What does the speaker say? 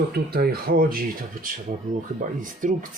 Tutaj chodzi, to by trzeba było chyba instrukcję.